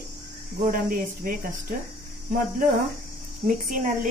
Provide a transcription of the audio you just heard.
ಗೋಡಂಬಿ ಎಷ್ಟು ಬೇಕಷ್ಟು. ಮೊದಲು ಮಿಕ್ಸಿನಲ್ಲಿ.